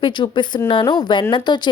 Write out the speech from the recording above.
చూపిస్తున్నాను. వెన్నతో.